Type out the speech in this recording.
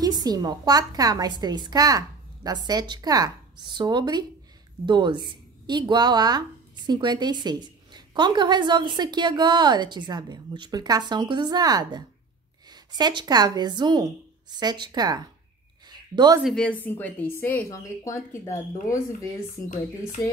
Aqui em cima, ó, 4K mais 3K dá 7K sobre 12, igual a 56. Como que eu resolvo isso aqui agora, tia Isabel? Multiplicação cruzada. 7K vezes 1, 7K. 12 vezes 56, vamos ver quanto que dá 12 vezes 56.